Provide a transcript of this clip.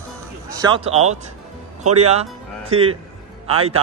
Shout out Korea till I die.